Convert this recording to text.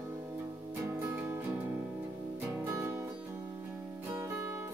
(no speech)